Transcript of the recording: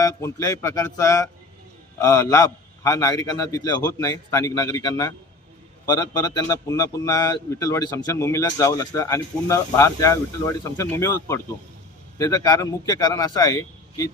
कोणत्याही प्रकारचा लाभ हा नागरिकांना तिथल्या होत नाही. स्थानिक नागरिकांना परत परत त्यांना पुन्हा पुन्हा विठ्ठलवाडी स्मशानभूमीलाच जावं लागतं आणि पुन्हा भार त्या विठ्ठलवाडी स्मशानभूमीवरच पडतो. त्याचं कारण, मुख्य कारण असं आहे की.